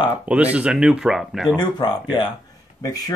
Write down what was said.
Well, this is a new prop now. The new prop, yeah. Make sure.